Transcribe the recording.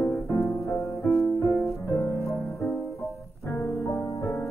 (no speech)